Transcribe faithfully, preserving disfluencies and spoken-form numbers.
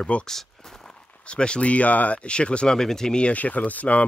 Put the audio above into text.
Books, especially uh, Shaykh al-Islam Ibn Taymiyyah, Shaykh al-Islam.